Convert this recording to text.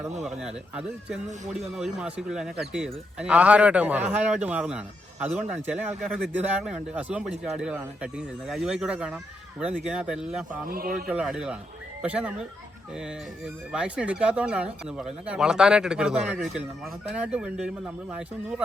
എന്ന് പറഞ്ഞാൽ അത് ചെന്ന് കൂടി വന്ന ഒരു മാസത്തിനുള്ളിൽ അതിനെ കട്ട് ചെയ്ത് അതിനെ ആഹാരമായിട്ട് മാറും. ആഹാരമായിട്ട് മാറുന്നതാണ്. അതുകൊണ്ടാണ് ചില ആൾക്കാരുടെ തെറ്റിദ്ധാരണയുണ്ട്, അസുഖം പിടിച്ച ആടുകളാണ് കട്ടിങ് ചെയ്യുന്നത്. രാജുഭായിക്കൂടെ കാണാം, ഇവിടെ നിൽക്കുന്നതിനകത്തെല്ലാം ഫാമിംഗ് ക്വാളിറ്റി ഉള്ള ആടുകളാണ്. പക്ഷേ നമ്മൾ വാക്സിൻ എടുക്കാത്തതുകൊണ്ടാണ് എന്ന് പറയുന്നത്. കാരണം വളർത്താനായിട്ട് എടുക്കരുത്. വളർത്താനായിട്ട് എടുക്കരുത്. വളർത്താനായിട്ട് വേണ്ടി വരുമ്പോൾ നമ്മൾ മാക്സിമം 100.